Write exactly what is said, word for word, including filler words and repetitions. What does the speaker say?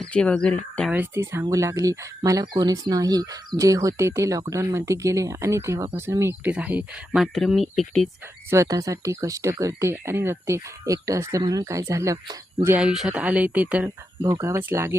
वगैरे. त्यावेळेस ती सांगू लागली, मला कोणीच नाही, जे होते ते लॉकडाऊनमध्ये गेले आणि तेव्हापासून मी एकटीच आहे. मात्र मी एकटीच स्वतःसाठी कष्ट करते आणि जगते. एकटं असलं म्हणून काय झालं, जे आयुष्यात आलं आहे ते तर भोगावंच लागेल.